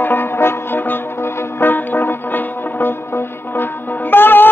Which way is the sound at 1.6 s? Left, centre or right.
Left.